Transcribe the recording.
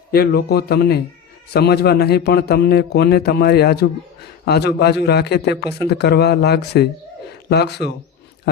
એ લોકો તમને સમજવા નહીં પણ તમને કોને તમારી આજુબાજુ રાખે તે પસંદ કરવા લાગશો.